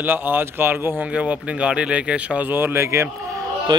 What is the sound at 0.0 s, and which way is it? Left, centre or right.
Speech, right.